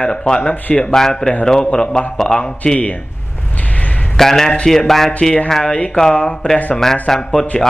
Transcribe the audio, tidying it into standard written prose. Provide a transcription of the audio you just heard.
រភ័តនឹងព្យាបាលព្រះរោគរបស់ព្រះអង្គជា។ កាលណាព្យាបាលជាហើយ ក៏ព្រះសម្មាសម្ពុទ្ធជា